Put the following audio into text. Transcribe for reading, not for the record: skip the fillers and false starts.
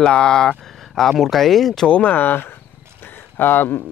Là một cái chỗ mà.